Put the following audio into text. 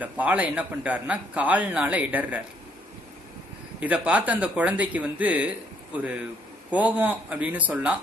பாலை என்ன பண்றாருன்னா கால்னால இடர்றார். இதை பார்த்து அந்த குழந்தைக்கு வந்து ஒரு கோபம் அப்படின்னு சொல்லலாம்.